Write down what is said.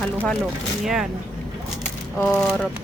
Halo-halo. Ayan. Or.